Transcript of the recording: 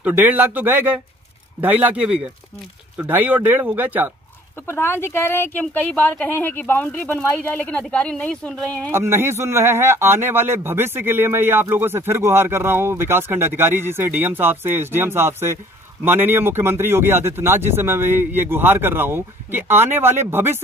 तो 1.5 लाख तो गए गए, 2.5 लाख ये भी गए, तो 2.5 और 1.5 हो गए 4। तो प्रधान जी कह रहे हैं कि हम कई बार कहे हैं कि बाउंड्री बनवाई जाए, लेकिन अधिकारी नहीं सुन रहे हैं। अब नहीं सुन रहे हैं। आने वाले भविष्य के लिए मैं ये आप लोगों से फिर गुहार कर रहा हूँ, विकासखंड अधिकारी जी से, डीएम साहब से, एसडीएम साहब से, माननीय मुख्यमंत्री योगी आदित्यनाथ जी से मैं ये गुहार कर रहा हूँ कि आने वाले भविष्य।